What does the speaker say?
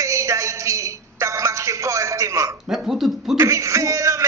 Peyi Dayiti t ap mache kòrèkteman. Men pou tout, pou tout. Epi veye lanmè.